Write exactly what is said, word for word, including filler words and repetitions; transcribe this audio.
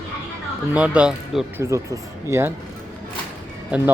Bunlar da dört yüz otuz yen. Ben de.